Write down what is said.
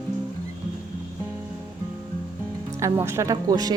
আর মশলাটা কষে।